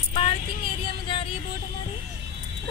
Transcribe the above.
Parking area में जा रही है बोट हमारी।